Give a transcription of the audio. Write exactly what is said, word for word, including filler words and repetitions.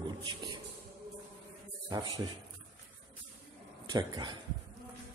Jogurcik. Zawsze czeka.